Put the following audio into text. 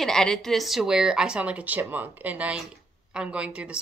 Can edit this to where I sound like a chipmunk and I'm going through this.